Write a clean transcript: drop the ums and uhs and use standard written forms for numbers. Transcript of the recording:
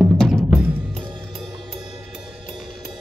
(no speech)